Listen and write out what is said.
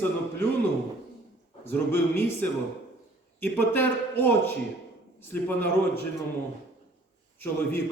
Плюнув, зробив місиво і потер очі сліпонародженому чоловікові.